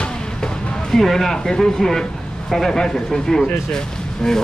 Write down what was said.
四份啊，鸡腿四份，大概歹势，剩四份。谢谢。哎。